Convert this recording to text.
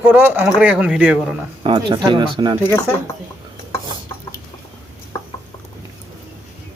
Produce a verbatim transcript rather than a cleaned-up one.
করো, আমাকে এখন ভিডিও করো না। আচ্ছা ঠিক আছে, না। ঠিক আছে।